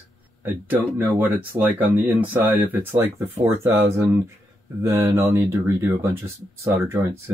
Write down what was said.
I don't know what it's like on the inside. If it's like the 4000, then I'll need to redo a bunch of solder joints.